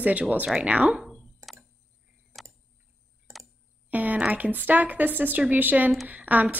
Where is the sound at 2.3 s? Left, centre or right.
Centre.